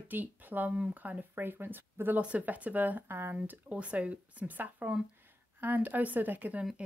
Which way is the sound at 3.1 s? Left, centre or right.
Right.